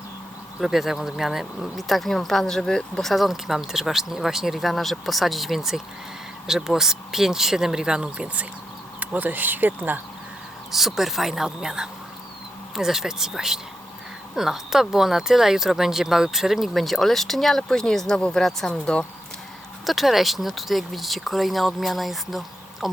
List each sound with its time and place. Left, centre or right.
0.6 s speech: centre; by 10.0 s right
10.7 s speech: centre
19.8 s speech: centre